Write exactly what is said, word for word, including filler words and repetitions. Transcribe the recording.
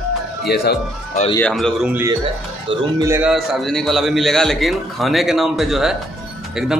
ये सब। और ये हम लोग रूम लिए थे, तो रूम मिलेगा, सार्वजनिक वाला भी मिलेगा, लेकिन खाने के नाम पे जो है एकदम।